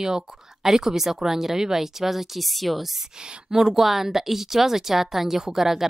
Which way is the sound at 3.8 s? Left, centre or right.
Centre.